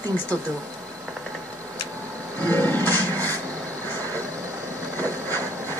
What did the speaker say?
Things to do.